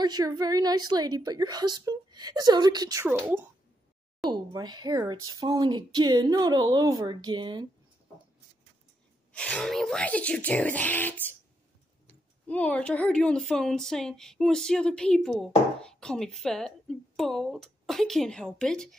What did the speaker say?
Marge, you're a very nice lady, but your husband is out of control. Oh, my hair, it's falling again, not all over again. Mommy, why did you do that? Marge, I heard you on the phone saying you want to see other people. Call me fat and bald. I can't help it.